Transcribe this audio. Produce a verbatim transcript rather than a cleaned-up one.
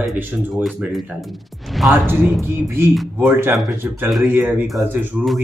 Editions हो इस medal tally में। आर्चरी की भी वर्ल्ड चैंपियनशिप चल रही है अभी, कल से शुरू हुई।